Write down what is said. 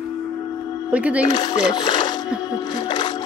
Look at these fish.